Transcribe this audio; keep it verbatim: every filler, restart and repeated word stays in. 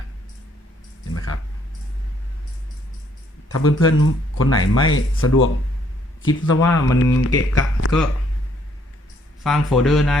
เห็นไหมครับ ถ้าเพื่อนๆ คนไหนไม่สะดวก คิดซะว่ามันเกะกะก็ สร้างโฟลเดอร์หน้า